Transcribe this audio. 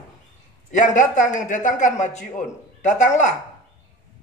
Yang datang, yang datangkan majiun. Datanglah.